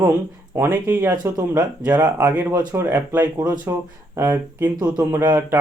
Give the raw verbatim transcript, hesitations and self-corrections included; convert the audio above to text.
এবং অনেকেই আছো তোমরা যারা আগের বছর অ্যাপ্লাই করেছো, কিন্তু তোমরা।